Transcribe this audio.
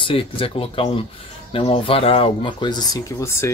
Você quiser colocar um alvará, alguma coisa assim que você